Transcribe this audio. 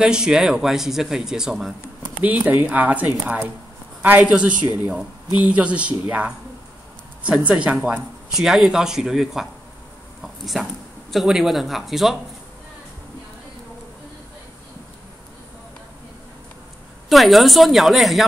跟血压有关系，这可以接受吗？V 等于 R 乘以 I，I 就是血流，V 就是血压，成正相关。血压越高，血流越快。好，以上这个问题问得很好，请说。对，有人说鸟类很像。